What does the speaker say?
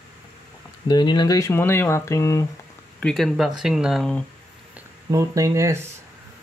Then yun lang guys muna yung aking quick unboxing ng Note 9S.